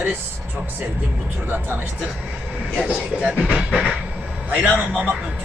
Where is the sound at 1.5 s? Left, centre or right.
Right.